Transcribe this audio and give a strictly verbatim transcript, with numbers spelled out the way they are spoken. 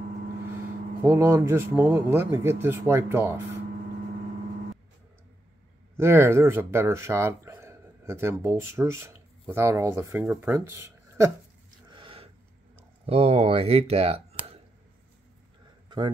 Hold on just a moment. Let me get this wiped off. There, there's a better shot at them bolsters without all the fingerprints. Oh, I hate that. Trying